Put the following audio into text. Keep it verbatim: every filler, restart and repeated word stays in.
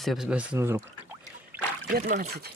Без з рук. п'ятнадцять.